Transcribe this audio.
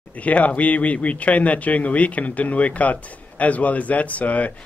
Yeah, we trained that during the week and it didn't work out as well as that. So.